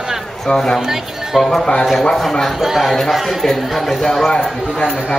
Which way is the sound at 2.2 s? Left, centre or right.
Centre.